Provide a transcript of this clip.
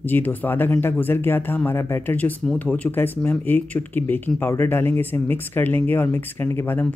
जी दोस्तों, आधा घंटा गुजर गया था, हमारा बैटर जो स्मूथ हो चुका है। इसमें हम एक चुटकी बेकिंग पाउडर डालेंगे, इसे मिक्स कर लेंगे और मिक्स करने के बाद हम